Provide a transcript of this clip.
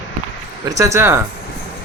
வெடிச்சாச்சா?